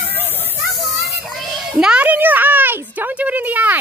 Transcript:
Not in your eyes. Don't do it in the eyes.